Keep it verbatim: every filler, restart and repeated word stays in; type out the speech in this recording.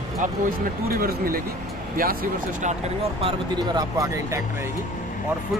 आपको इसमें to reverse मिलेगी, ब्यास रिवर से स्टार्ट करेंगे और पार्वती रिवर आपको आगे इंटैक्ट रहेगी और फुल।